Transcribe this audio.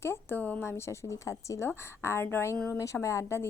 তো মামি শাশুড়ি খাচ্ছিল, আর ড্রয়িং রুমে সবাই আড্ডা।